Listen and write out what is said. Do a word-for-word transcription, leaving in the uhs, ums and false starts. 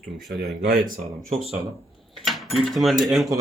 Tutturmuşlar. Yani gayet sağlam, çok sağlam. Büyük ihtimalle en kolay.